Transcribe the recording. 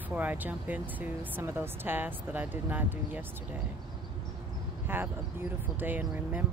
Before I jump into some of those tasks that I did not do yesterday. Have a beautiful day and remember.